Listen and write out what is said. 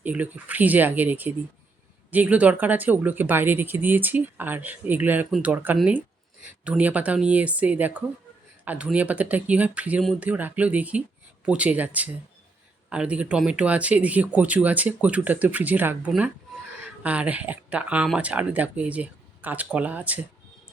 এগুলোকে ফ্রিজে আগে রেখে দিই। যেগুলো দরকার আছে ওগুলোকে বাইরে রেখে দিয়েছি, আর এগুলো এখন দরকার নেই। ধনিয়া পাতাও নিয়ে এসছে, এই দেখো। আর ধনিয়া পাতাটা কী হয়, ফ্রিজের মধ্যেও রাখলেও দেখি পচে যাচ্ছে। আর ওদিকে টমেটো আছে, এদিকে কচু আছে, কচুটা তো ফ্রিজে রাখবো না। আর একটা আম আছে, আর দেখো এই যে কাঁচকলা আছে।